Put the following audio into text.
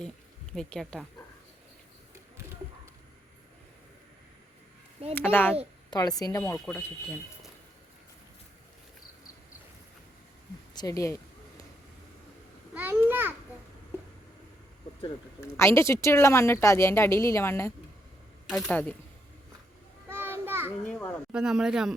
വെക്കട്ടാ. അതാ തുളസീന്റെ മോൾ കൂടെ ചുറ്റിയാണ് ചെടിയായി. അതിന്റെ ചുറ്റിലുള്ള മണ്ണിട്ടാൽ മതി, അതിന്റെ അടിയിലില്ല മണ്ണ്, അതിട്ടാൽ മതി. അപ്പോൾ നമ്മൾ.